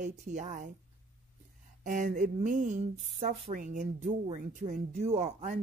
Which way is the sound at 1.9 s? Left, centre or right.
Right.